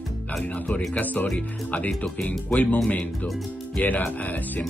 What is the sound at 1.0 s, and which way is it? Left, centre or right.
Speech, left.